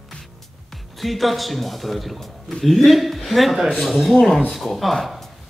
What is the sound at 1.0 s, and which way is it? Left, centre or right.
Speech, centre.